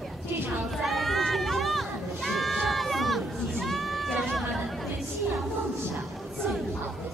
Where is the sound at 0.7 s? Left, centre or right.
Centre.